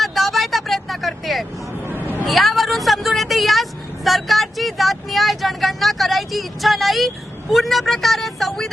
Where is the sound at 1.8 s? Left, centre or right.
Right.